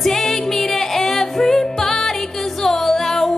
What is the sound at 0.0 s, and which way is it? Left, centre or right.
Music, centre.